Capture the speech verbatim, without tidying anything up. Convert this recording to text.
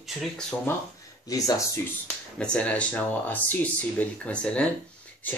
Tricks هما les astuces. مثلا شنو هو astuce؟ يبان لك مثلا شي.